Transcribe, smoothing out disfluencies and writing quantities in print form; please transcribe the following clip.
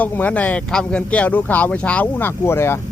ตกเหมือนในคำเขื่อนแก้วดูข่าวเมื่อเช้าอู้น่ากลัวเลยอะ